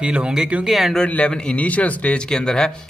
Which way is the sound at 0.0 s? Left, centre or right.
Right.